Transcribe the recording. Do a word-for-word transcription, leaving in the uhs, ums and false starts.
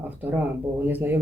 Автора, бо вони знайомі.